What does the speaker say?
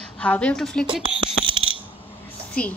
How we have to flick it? See.